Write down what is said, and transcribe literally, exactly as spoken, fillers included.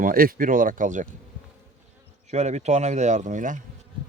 F bir olarak kalacak. Şöyle bir tornavida yardımıyla.